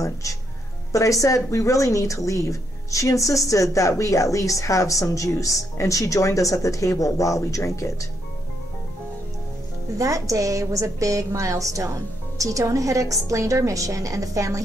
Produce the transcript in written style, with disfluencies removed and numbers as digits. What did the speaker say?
Lunch. But I said we really need to leave. She insisted that we at least have some juice, and she joined us at the table while we drank it. That day was a big milestone. Titona had explained our mission and the family